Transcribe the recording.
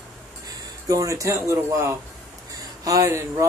Go in a tent a little while. Hide and rot.